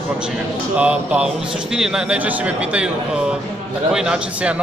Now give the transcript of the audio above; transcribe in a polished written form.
Kom živimo. Pa u suštini najčešće me pitaju na koji način se ja